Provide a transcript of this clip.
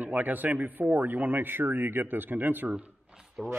Like I was saying before, you want to make sure you get this condenser the right.